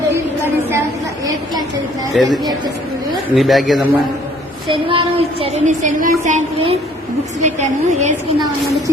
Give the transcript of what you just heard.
నేను 7th class చదువుతున్నాను. ఏది? స్కూల్. నీ బ్యాగ్ ఏదమ్మా? శనివారం ఇచ్చారు. నేను శనివారం సాయంత్రం బుక్స్ పెట్టాను, వేసుకుందాం అనుకుంటే.